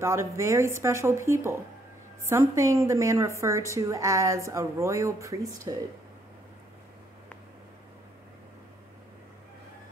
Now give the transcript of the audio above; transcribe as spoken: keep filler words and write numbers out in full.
About a very special people, something the man referred to as a royal priesthood.